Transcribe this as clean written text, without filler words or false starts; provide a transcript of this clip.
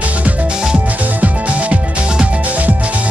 (no speech)